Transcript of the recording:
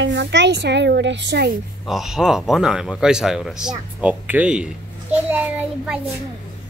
Kaisa juures sai. Ahaa, vanaema Kaisa juures. Okei. Kellel oli palju.